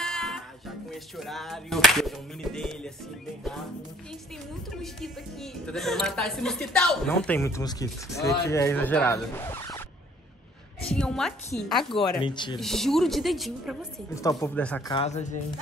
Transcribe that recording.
Já com este horário, que hoje é um mini dele, assim, bem rápido. Gente, tem muito mosquito aqui. Tô tentando matar esse mosquitão. Não tem muito mosquito. Sei que é exagerado. Tinha uma aqui, agora. Mentira. Juro de dedinho pra você. Onde tá o povo dessa casa, gente?